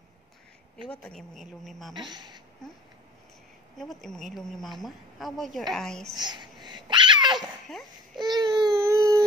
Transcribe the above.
Liwat ang imong ilong ni mama. Huh? Liwat imong ilong ni mama. How about your eyes? Huh?